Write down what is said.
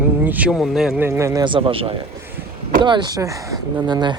Нічому не заважає. Далі, не.